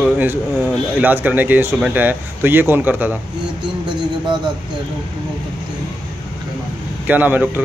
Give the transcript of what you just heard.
इलाज करने के इंस्ट्रूमेंट हैं, तो ये कौन करता था? ये 3 बजे के बाद आते हैं डॉक्टर, वो करते हैं। क्या नाम है डॉक्टर?